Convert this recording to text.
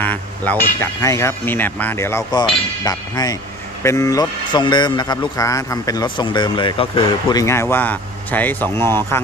เราจัดให้ครับมีแหนบมาเดี๋ยวเราก็ดัดให้เป็นรถทรงเดิมนะครับ ลูกค้าทำเป็นรถทรงเดิมเลย ก็คือพูดง่ายๆว่าใช้2งอข้าง